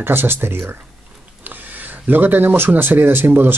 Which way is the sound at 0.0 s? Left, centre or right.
Right.